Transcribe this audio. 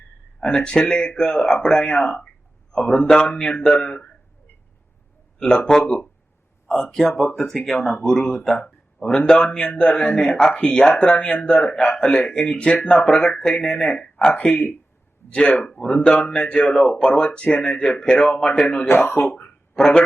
અને છેલ્લે એક આપણે અહીંયા વૃંદાવનની અંદર લગભગ ક્યાં ભક્ત થઈ ગયા, એના ગુરુ હતા વૃંદાવનની અંદર, એને આખી યાત્રાની અંદર એટલે એની ચેતના પ્રગટ થઈને એને આખી જે વૃંદાવનને જે ઓલો પર્વત છે એને જે ફેરવવા માટેનું જે આખું પ્રગટ.